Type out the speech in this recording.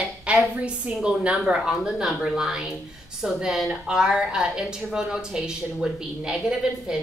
Every single number on the number line. So then our interval notation would be negative infinity.